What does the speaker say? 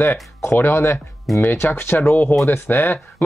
で、これはね、めちゃくちゃ朗報ですね。